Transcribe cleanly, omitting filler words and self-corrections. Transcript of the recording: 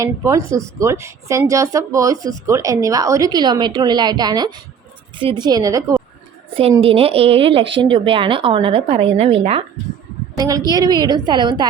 Saint Paul's school, Saint Joseph boys school എന്നിവ 1 കിലോമീറ്ററിനുള്ളിലായിട്ടാണ് സ്ഥിതി ചെയ്യുന്നത്. സെൻറ്റിന് 7 ലക്ഷം രൂപയാണ് ഓണർ പറയുന്ന വില. നിങ്ങൾക്ക് ഈ ഒരു വീടും സ്ഥലവും.